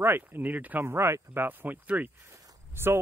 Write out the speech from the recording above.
Right. It needed to come right about 0.3. So